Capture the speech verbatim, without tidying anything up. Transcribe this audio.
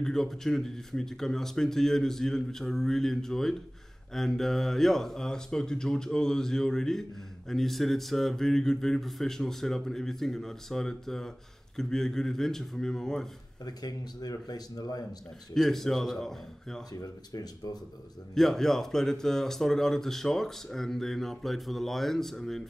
Good opportunity for me to come here. I spent a year in New Zealand, which I really enjoyed. And uh, yeah, I spoke to George Earl, who was here already, Mm. and he said it's a very good, very professional setup and everything. And I decided uh, it could be a good adventure for me and my wife. Are the Kings, are they replacing the Lions next year? Yes, yeah, they are. Yeah. So you've had experience of both of those, then? Yeah, yeah. I've played at the, I started out at the Sharks, and then I played for the Lions, and then